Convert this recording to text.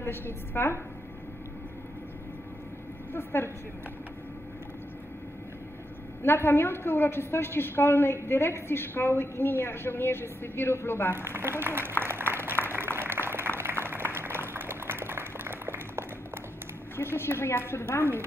Leśnictwa. Dostarczymy. Na pamiątkę uroczystości szkolnej Dyrekcji Szkoły imienia Żołnierzy Sybiru w Lubawce. Cieszę się, że ja przed Wami.